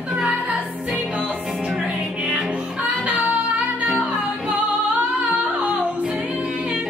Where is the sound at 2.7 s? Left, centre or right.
Right.